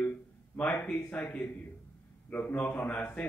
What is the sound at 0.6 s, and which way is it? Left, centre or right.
Speech, centre.